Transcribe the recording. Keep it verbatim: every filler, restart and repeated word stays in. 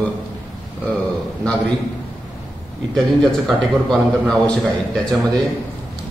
नागरिक इत्यादींनी ज्याचं काटेकोर पालन करणं आवश्यक आहे. त्याच्यामध्ये.